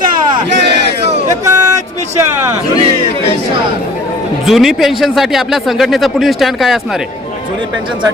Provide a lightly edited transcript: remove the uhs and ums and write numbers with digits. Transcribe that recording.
एकच मिशन. जुनी पेन्शनसाठी आपल्या संघटनेचा पुढील स्टँड काय असणार आहे? जुनी पेन्शनसाठी.